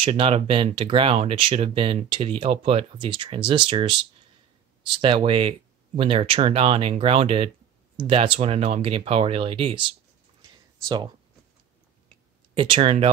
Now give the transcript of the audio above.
Should not have been to ground. It should have been to the output of these transistors. So that way, when they're turned on and grounded, that's when I know I'm getting powered LEDs. So it turned